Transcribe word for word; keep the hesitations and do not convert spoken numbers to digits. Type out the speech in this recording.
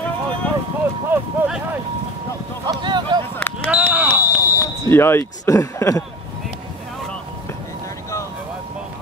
Yikes.